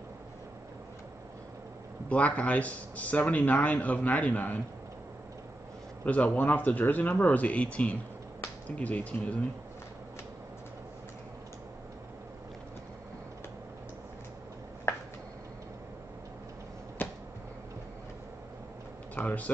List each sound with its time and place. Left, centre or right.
2.0 s a man's voice: centre
6.0 s a man's voice: left
17.0 s a sound: left
19.1 s speech: left